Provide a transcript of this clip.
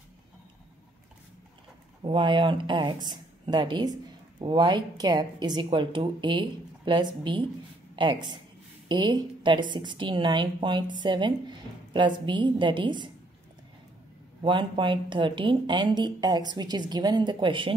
Y on x, that is y cap is equal to A plus B x. A, that is 69.7, plus B, that is 1.13, and the x which is given in the question.